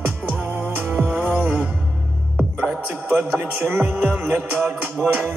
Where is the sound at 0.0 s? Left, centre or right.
Right.